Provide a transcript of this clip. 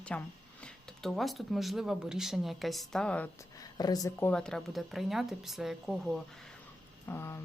Тобто у вас тут, можливо, або рішення якесь, та, от, ризикове треба буде прийняти, після якого.